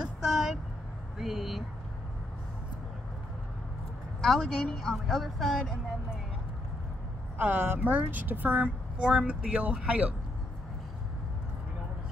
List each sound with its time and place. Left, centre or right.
0.2 s vehicle: centre
1.1 s a woman's voice: centre
4.2 s a woman's voice: centre
7.3 s a woman's voice: right
9.0 s speech: centre